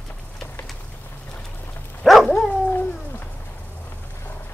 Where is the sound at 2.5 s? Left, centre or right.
Left.